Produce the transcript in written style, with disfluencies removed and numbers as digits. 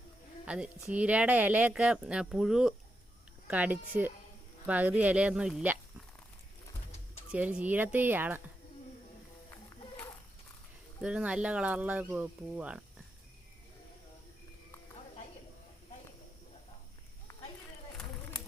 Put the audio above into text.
അത് ചീരയുടെ ഇലയൊക്കെ പുഴു കടിച്ച് പകുതി ഇലയൊന്നും ഇല്ല. ചെറിയ ചീരത്തൈയാണ്. ഇതൊരു നല്ല കളറുള്ള പൂവാണ്.